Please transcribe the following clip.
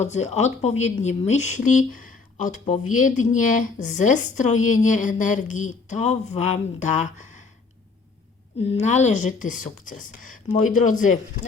Odpowiednie myśli, odpowiednie zestrojenie energii, to Wam da należyty sukces. Moi drodzy,